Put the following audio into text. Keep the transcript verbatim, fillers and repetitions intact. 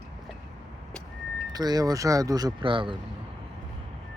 Це, я вважаю, дуже правильно.